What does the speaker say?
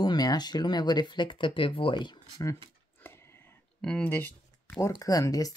Lumea și lumea vă reflectă pe voi. Deci, oricând, este.